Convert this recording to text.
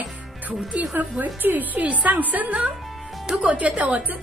土地会不会继续上升呢？如果觉得我知